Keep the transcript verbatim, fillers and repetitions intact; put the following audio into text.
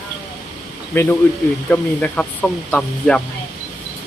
เมนูอื่นๆก็มีนะครับ ส้มตำยำ